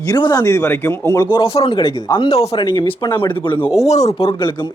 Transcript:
20ஆம் தேதி வரைக்கும் உங்களுக்கு ஒரு ஆஃபர் ஒன்று கிடைக்குது. அந்த ஆஃபரை நீங்க மிஸ் பண்ணாம எடுத்துக்கொள்ளுங்க. ஒவ்வொரு ஒரு பொருட்களுக்கும்.